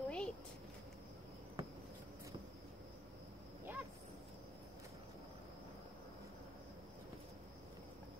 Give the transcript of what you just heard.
Wait. Yes.